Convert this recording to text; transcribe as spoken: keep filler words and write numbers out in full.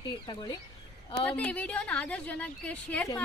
ತಗೊಳ್ಳಿ. ಮತ್ತೆ ಈ ವಿಡಿಯೋನ ಆದಷ್ಟು ಜನಕ್ಕೆ ಶೇರ್.